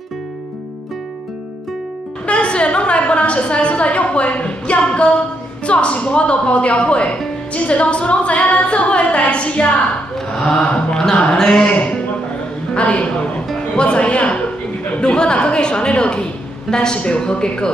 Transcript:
咱虽然拢来无人熟似的所在约会，也毋过纸是无法度包牢火。真济同事拢知影咱做伙的代志啊。啊，哪会按呢？阿玲，我知影，如果若阁继续按呢落去，咱是袂有好结果。